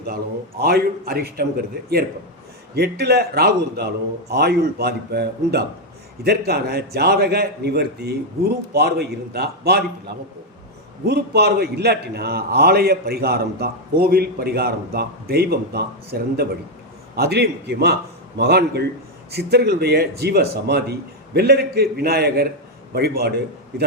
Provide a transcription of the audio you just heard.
இருந்தாலும் ஆயுள் அரிஷ்டம்ங்கிறது ஏற்படும். 8ல் ராகு இருந்தாலும் ஆயுள் பாதிப்பை உண்டாகும். இதற்கான ஜாதக நிவர்த்தி குரு பார்வை இருந்தால் பாதிப்பு இல்லாமல் போகும். குரு பார்வை இல்லாட்டினா ஆலய பரிகாரம் தான், கோவில் பரிகாரம் தான், தெய்வம் தான் சிறந்த வழி. அதுலேயும் முக்கியமாக மகான்கள், சித்தர்களுடைய ஜீவ சமாதி, வெள்ளருக்கு விநாயகர் வழிபாடு.